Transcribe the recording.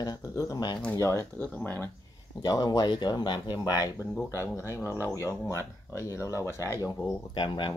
Đó, thức ướt cái màn không rồi, thức ướt cái màn này. Chỗ em quay, chỗ em làm thêm bài bên bút trời, mọi người thấy lâu lâu dọn cũng mệt, bởi vì lâu lâu bà xã dọn phụ cầm làm.